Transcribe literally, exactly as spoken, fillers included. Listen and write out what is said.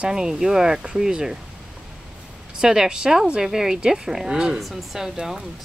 Sunny, you are a cruiser. So their shells are very different. Mm. Yeah, this one's so domed.